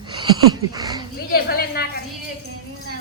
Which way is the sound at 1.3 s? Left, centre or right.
Left.